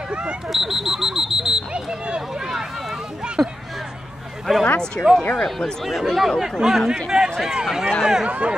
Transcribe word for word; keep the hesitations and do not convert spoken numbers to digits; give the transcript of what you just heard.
Last year, Garrett was really vocal about getting kids pumped up.